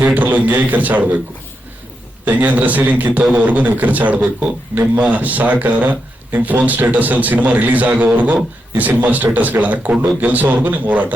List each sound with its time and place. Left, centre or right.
0.0 s speech: right
2.2 s speech: right